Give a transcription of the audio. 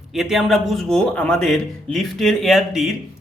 এতে আমরা বুঝবো আমাদের লিফটের এআরডির।